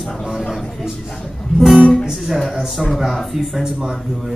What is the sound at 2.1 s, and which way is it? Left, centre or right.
Speech, centre.